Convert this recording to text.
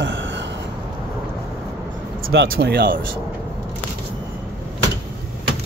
It's about $20.